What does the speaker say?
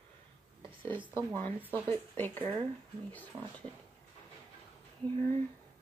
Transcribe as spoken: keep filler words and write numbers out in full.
This is the one. It's a little bit thicker. Let me swatch it here.